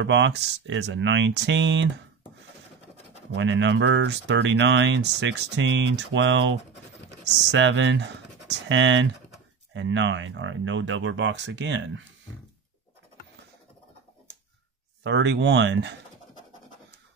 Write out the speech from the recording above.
Box is a 19. Winning numbers 39, 16, 12, 7, 10, and 9. All right, no doubler box again. 31.